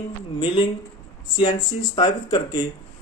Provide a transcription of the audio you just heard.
Milling, CNC स्थापित करके।